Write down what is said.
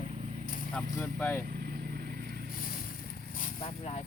ต่ำเกินไป ปรับหลาย